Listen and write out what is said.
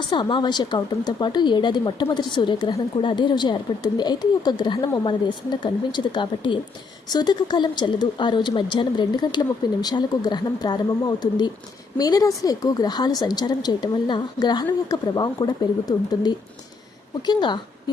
అమావాస్య కావటంతో పాటు ఏడాది మొట్టమొదటి సూర్యగ్రహణం కూడా అదే రోజు ఏర్పడుతుంది. అయితే ఈ యొక్క గ్రహణము మన దేశంలో కనిపించదు కాబట్టి సూతక కాలం చెల్లదు. ఆ రోజు మధ్యాహ్నం 2:30 గ్రహణం ప్రారంభం అవుతుంది. మీనరాశిలో ఎక్కువ గ్రహాలు సంచారం చేయటం వలన గ్రహణం యొక్క ప్రభావం కూడా పెరుగుతూ ఉంటుంది. ముఖ్యంగా ఈ